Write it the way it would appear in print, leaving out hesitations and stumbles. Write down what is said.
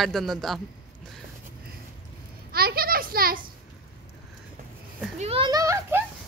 Kardan adam. Arkadaşlar. Bir bana bakın.